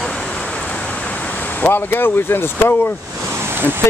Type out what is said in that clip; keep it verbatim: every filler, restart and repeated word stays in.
A while ago we was in the store and picked